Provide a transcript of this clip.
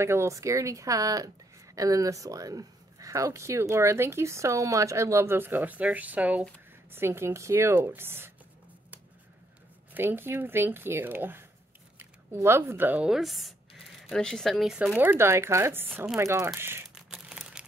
Like a little scaredy cat. And then this one. How cute, Laura. Thank you so much. I love those ghosts. They're so stinking cute. Thank you, thank you. Love those. And then she sent me some more die cuts. Oh my gosh.